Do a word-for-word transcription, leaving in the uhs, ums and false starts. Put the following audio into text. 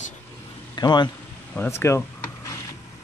Come on, let's go.